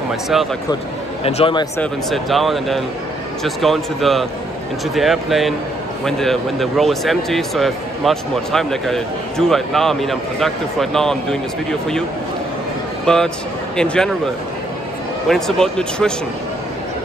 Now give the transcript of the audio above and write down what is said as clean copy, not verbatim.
Myself. I could enjoy myself and sit down and then just go into the airplane when the row is empty, so I have much more time like I do right now. I mean, I'm productive right now, I'm doing this video for you. But in general, when it's about nutrition,